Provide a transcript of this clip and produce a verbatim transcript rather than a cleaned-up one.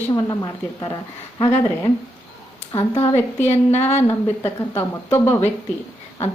ದ್ವೇಷವನ್ನು ಮಾಡ್ತಿರ್ತಾರೆ. ಹಾಗಾದರೆ ಅಂತಹ ವ್ಯಕ್ತಿಯನ್ನು ನಂಬಿರ್ತಕ್ಕಂಥ ಮತ್ತೊಬ್ಬ ವ್ಯಕ್ತಿ.